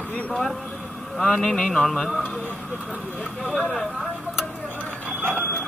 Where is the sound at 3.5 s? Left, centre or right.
Centre.